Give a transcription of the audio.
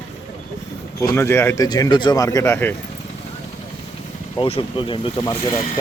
पूर्ण जे आहे ते झेंडूचं मार्केट आहे. पाहू शकतो झेंडूचं मार्केट. आज.